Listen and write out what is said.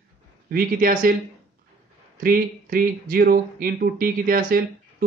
V किती असेल? 330 into T किती असेल?